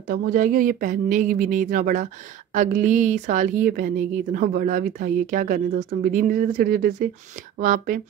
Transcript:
ख़त्म हो जाएगी और ये पहनने की भी नहीं, इतना बड़ा अगली साल ही ये पहनेगी, इतना बड़ा भी था ये। क्या करने दोस्तों, मिल ही नहीं रहे थे छोटे छोटे से वहाँ पे।